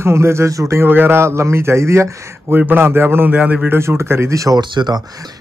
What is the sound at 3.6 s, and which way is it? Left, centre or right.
Speech, right.